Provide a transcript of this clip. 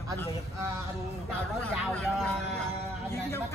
Anh Việt, anh tao mới giao cho anh.